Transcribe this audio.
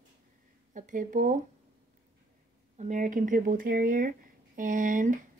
A pit bull, American Pit Bull Terrier, and